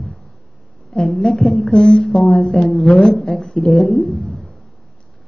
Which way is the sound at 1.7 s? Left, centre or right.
Centre.